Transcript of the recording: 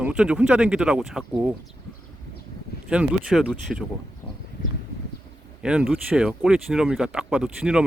어쩐지 혼자 댕기더라고 자꾸. 쟤는 누치예요, 누치 저거. 얘는 누치예요. 꼬리 지느러미가 딱 봐도 지느러미.